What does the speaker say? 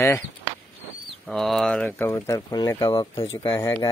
और कबूतर खोलने का वक्त हो चुका है।